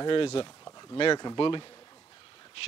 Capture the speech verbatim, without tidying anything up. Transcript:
Here is an American bully.